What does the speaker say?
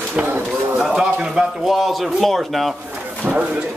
Not talking about the walls or floors now.